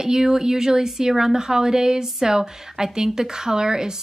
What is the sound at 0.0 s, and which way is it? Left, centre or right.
Speech, right.